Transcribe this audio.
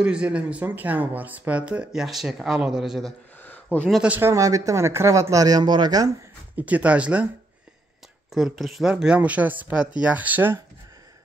450 ming so'm kami bor. Sifati yaxshi ekan, a'lo darajada. Xo'sh, undan tashqari mana bu yerda mana kravatlari ham bor ekan, ikki etajli. Ko'rib turibsizlar, bu ham o'sha sifati yaxshi.